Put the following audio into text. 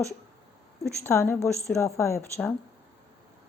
3 tane boş zürafa yapacağım.